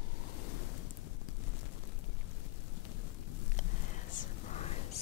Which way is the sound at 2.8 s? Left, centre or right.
Left.